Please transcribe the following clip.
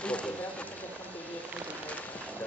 Però.